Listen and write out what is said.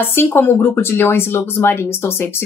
Assim como o grupo de leões e lobos marinhos estão sempre se